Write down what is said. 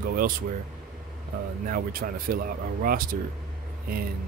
Go elsewhere. Now we're trying to fill out our roster, and